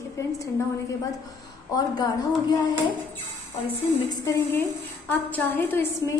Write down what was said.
Friends, ठंडा होने के बाद और गाढ़ा हो गया है और इसे मिक्स करेंगे। आप चाहे तो इसमें।